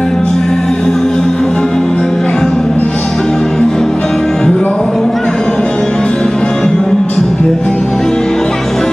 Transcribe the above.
Would all come together.